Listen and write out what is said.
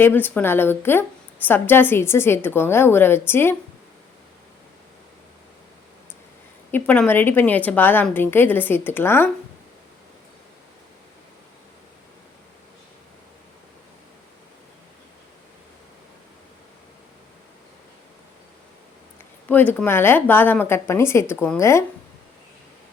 Table spoon அளவுக்கு சப்ஜா சீட்ஸை சேர்த்துக்கோங்க ஊற வச்சு. இப்போ நம்ம ரெடி பண்ணி வச்ச பாதாம் ட்ரிங்க்கை இதில் சேர்த்துக்கலாம். இப்போ இதுக்கு மேலே பாதாமை கட் பண்ணி சேர்த்துக்கோங்க.